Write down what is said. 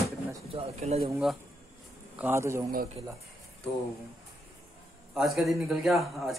फिर मैं सोचा अकेला जाऊंगा, कहाँ तो जाऊंगा अकेला। तो आज का दिन निकल गया। आज।